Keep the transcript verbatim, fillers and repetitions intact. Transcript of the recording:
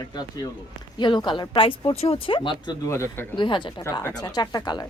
একটা আছে yellow. Yellow colour, price পড়ছে হচ্ছে মাত্র দু হাজার টাকা। দুই হাজার টাকা। আচ্ছা, চারটা কালার।